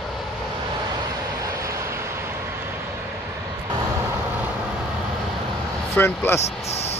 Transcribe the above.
Funplast.